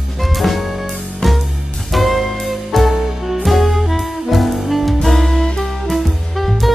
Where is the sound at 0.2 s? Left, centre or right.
Centre.